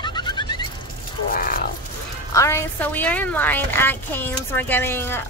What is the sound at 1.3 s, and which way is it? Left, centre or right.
Speech, left.